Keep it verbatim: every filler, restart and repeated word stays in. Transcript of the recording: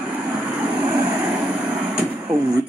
Oh.